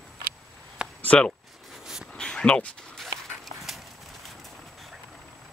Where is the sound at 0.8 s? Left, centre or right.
Centre.